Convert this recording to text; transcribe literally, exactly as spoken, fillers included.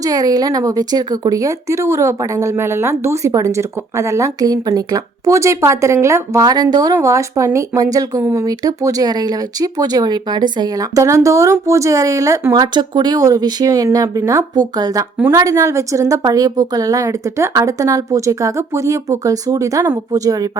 பூஜை அறையில் நம்ம வச்சிருக்கக்கூடிய திருவுருவ படங்கள் மேலெல்லாம் தூசி படிஞ்சிருக்கும், அதெல்லாம் க்ளீன் பண்ணிக்கலாம். பூஜை பாத்திரங்களை வாரந்தோறும் வாஷ் பண்ணி மஞ்சள் குங்குமம் இட்டு பூஜை அறையில வச்சு பூஜை வழிபாடு செய்யலாம். தினந்தோறும் பூஜை அறையில மாற்றக்கூடிய ஒரு விஷயம் என்ன அப்படின்னா பூக்கள் தான். முன்னாடி நாள் வச்சிருந்த பழைய பூக்கள் எல்லாம் எடுத்துட்டு அடுத்த நாள் பூஜைக்காக புதிய பூக்கள் சூடி தான் நம்ம பூஜை வழிபாடு.